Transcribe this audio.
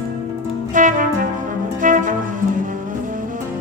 (no speech)